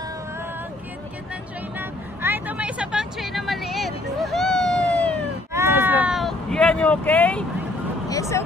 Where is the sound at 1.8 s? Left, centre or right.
Centre.